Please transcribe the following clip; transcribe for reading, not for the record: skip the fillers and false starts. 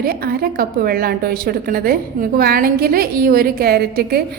ഒരു അര കപ്പ് വെള്ളമാണ് കേട്ടോ ഒഴിച്ചു കൊടുക്കുന്നത്. നിങ്ങൾക്ക് വേണമെങ്കിൽ ഈ ഒരു ക്യാരറ്റിക്ക്